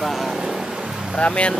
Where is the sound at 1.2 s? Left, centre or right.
Left.